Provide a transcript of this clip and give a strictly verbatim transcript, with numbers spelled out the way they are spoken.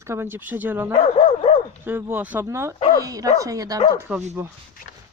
Wszystko będzie przedzielone, żeby było osobno i raczej je dam dziadkowi, bo